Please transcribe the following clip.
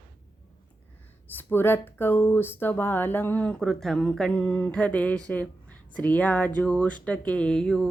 स्फुरत्कौस्तुभालङ्कृतं कण्ठदेशे श्रियाजुष्टकेयूरं।